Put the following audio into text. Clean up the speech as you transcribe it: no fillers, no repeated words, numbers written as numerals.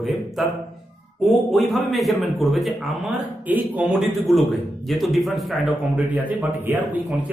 তার ও ওইভাবে মেজারমেন্ট করবে যে আমার এই কমোডিটি গুলোকে, যেহেতু different kind of commodity আছে, but here we conscious.